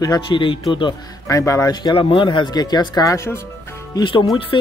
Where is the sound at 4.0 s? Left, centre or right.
Left.